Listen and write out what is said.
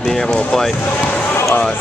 Being able to play.